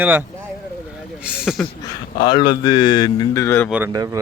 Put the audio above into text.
ஆள் வந்து நின்று வேற போகிறேன்.